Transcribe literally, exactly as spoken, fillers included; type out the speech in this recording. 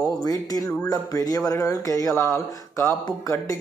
வீட்டில் உள்ள பெரியவர்கள் கைகளால் காப்பு கட்டி.